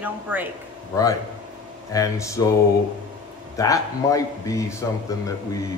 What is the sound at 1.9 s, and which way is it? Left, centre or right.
Speech, centre.